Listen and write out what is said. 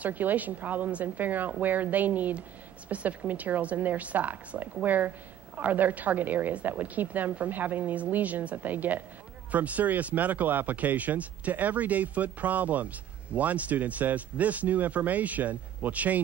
Circulation problems and figuring out where they need specific materials in their socks, like where are their target areas that would keep them from having these lesions that they get. From serious medical applications to everyday foot problems, one student says this new information will change.